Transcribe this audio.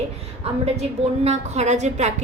আমরা যে বন্যা খরা যে প্রাকৃতিক।